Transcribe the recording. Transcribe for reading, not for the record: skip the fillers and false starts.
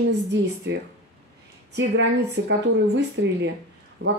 В действиях. Те границы, которые выстроили.